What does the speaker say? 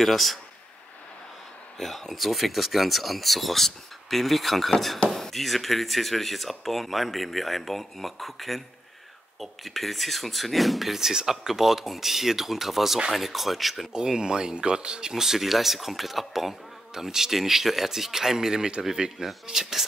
Das? Ja, und so fängt das Ganze an zu rosten. BMW-Krankheit. Diese PDCs werde ich jetzt abbauen, mein BMW einbauen und mal gucken, ob die PDCs funktionieren. PDCs abgebaut und hier drunter war so eine Kreuzspinne. Oh mein Gott. Ich musste die Leiste komplett abbauen, damit ich den nicht störe. Er hat sich keinen Millimeter bewegt, ne? Ich habe das